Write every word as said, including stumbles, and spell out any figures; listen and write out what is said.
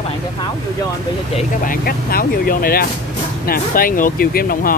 Các bạn sẽ tháo vô vô, anh Bi sẽ chỉ các bạn cách tháo vô vô này ra nè, xoay ngược chiều kim đồng hồ.